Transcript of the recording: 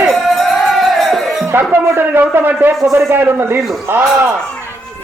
కప్ప మూటని గౌతమంటే కొబ్బరికాయలు ఉన్న నీళ్లు.